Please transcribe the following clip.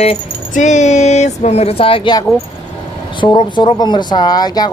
Cis, pemirsa, iki aku surup-surup, pemirsa, iki aku.